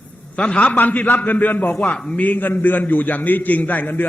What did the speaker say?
สถาบันที่รับเงินเดือนบอกว่ามีเงินเดือนอยู่อย่างนี้จริงได้เงินเดือน